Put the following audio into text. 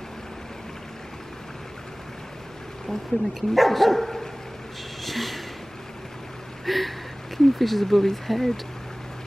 Often the kingfisher. Kingfisher's above his head.